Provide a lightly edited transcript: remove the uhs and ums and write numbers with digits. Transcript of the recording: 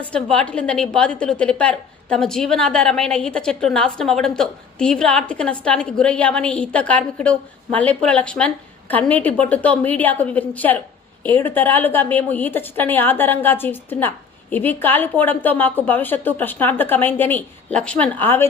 నష్టం వాటిల్లిందని బాధితులు తెలిపారు. తమ జీవనాధారమైన ఈత చెట్లు నాశనం అవడంతో తీవ్ర ఆర్థిక నష్టానికి గురయ్యామని ఈత కార్మికుడు మల్లెపూల లక్ష్మణ్ కన్నీటి బొట్టుతో మీడియాకు వివరించారు. 7 తరాలుగా మేము ఈత చెట్లని ఆధారంగా జీవిస్తున్నాం. ఇవి కాలిపోవడంతో మాకు భవిష్యత్తు ప్రశ్నార్థకమైందని లక్ష్మణ్ ఆవేదన.